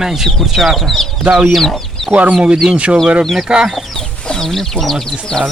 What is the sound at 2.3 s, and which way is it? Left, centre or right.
Speech, right.